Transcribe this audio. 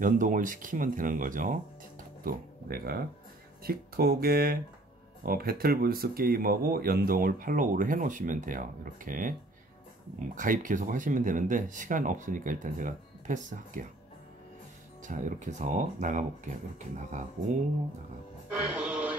연동을 시키면 되는 거죠. 틱톡도 내가 틱톡에 배틀불스 게임하고 연동을 팔로우로 해 놓으시면 돼요. 이렇게 가입 계속 하시면 되는데 시간 없으니까 일단 제가 패스할게요. 자, 이렇게 해서 나가 볼게요. 이렇게 나가고 나가고.